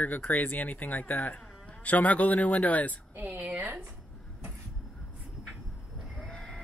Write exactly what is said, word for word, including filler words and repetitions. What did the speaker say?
Go crazy, anything like that. Show them how cool the new window is. And.